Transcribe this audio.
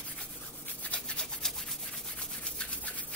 (no speech)